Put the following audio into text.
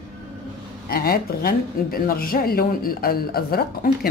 عاد غنرجع اللون الأزرق ونكمل.